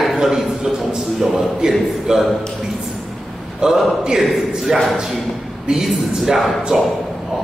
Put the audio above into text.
颗粒子就同时有了电子跟离子，而电子质量很轻，离子质量很重。